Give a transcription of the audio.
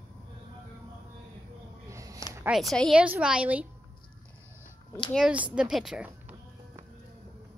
All right, so here's Riley. And here's the pitcher.